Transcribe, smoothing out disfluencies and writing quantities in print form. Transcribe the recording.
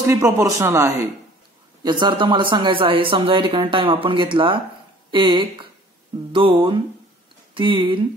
Proportional आहे. याचा अर्थ मला सांगायचा आहे, समजा या ठिकाणी टाइम आपण घेतला 1, 2, 3.